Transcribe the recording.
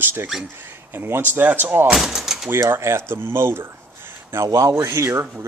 Sticking. And once that's off, we are at the motor. Now while we're here, we're